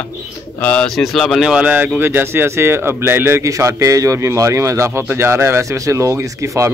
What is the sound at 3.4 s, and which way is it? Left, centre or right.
A man's voice, right.